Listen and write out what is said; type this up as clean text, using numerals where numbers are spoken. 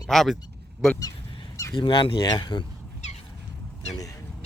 พาไปเบิ่ง ทีมงานแห อันนี้